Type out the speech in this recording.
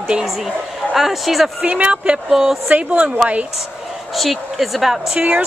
Daisy. She's a female pit bull, sable and white. She is about 2 years